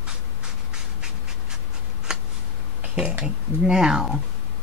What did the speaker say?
Okay, now.